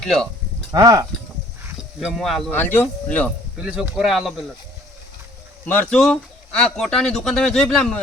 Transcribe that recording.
લ્યો. હા. લ્યો, હું આલો. આલજો, લ્યો. પેલી છોકરા આલો પેલો. મરચું, આ કોટાની દુકાન તમે જોઈ પેલા?